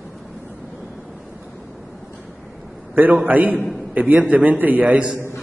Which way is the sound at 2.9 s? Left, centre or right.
Right.